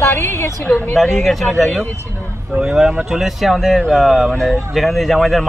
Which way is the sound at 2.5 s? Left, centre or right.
Centre.